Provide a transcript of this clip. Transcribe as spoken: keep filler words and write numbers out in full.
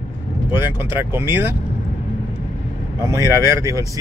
Puedo encontrar comida. Vamos a ir a ver, dijo el